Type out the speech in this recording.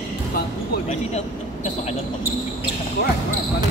But 如果 你 Actually, that's what I learned from YouTube. Correct, but.